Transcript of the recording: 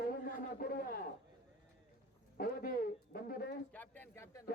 ಬಹುಮಾನ ಕೊಡುವ ಅವಧಿ ಬಂದಿದೆ.